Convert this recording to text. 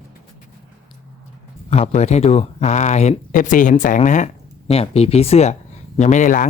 เปิดให้ดูเห็น FC เห็นแสงนะฮะเนี่ยปีกผีเสื้อยังไม่ได้ล้าง